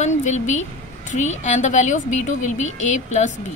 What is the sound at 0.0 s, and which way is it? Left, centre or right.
A woman's voice, left.